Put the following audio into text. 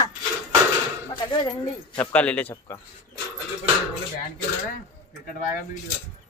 छपका ले ले छपका। फिर कटवाएगा वीडियो।